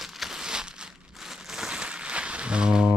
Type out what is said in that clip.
อ๋อ